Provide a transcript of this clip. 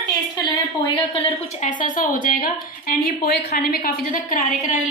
Test कर लेना है, पोहे का कलर कुछ ऐसा सा हो जाएगा एंड ये पोहे खाने में काफ़ी ज़्यादा करारे करारे।